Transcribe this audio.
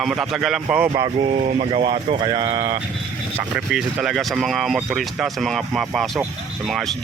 Matatagalan pa ho bago magawa to, kaya sakripisyo talaga sa mga motorista, sa mga pumapasok, sa mga.